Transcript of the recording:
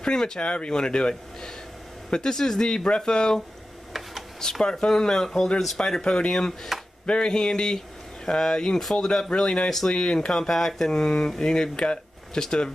Pretty much however you want to do it. But this is the Breffo phone mount holder, the Spiderpodium. Very handy. You can fold it up really nicely and compact, and you've got just a